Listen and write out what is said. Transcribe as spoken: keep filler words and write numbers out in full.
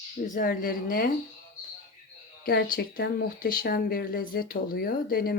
Üzerlerine gerçekten muhteşem bir lezzet oluyor. Deneme.